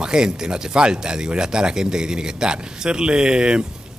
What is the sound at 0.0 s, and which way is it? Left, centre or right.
Speech, centre.